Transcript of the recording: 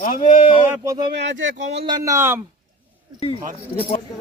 সবার প্রথমে আছে কমলদার নাম।